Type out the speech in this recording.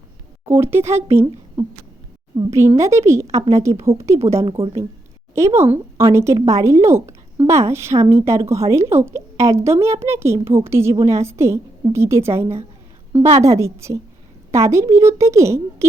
করতে থাকবেন, বৃন্দাদেবী আপনাকে ভক্তি প্রদান করবেন। এবং অনেকের বাড়ির লোক বা স্বামী তার ঘরের লোক একদমই আপনাকে ভক্তি জীবনে আসতে দিতে চায় না, বাধা দিচ্ছে, তাদের বিরুদ্ধে গিয়ে।